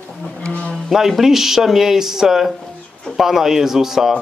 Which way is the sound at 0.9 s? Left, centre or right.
Centre.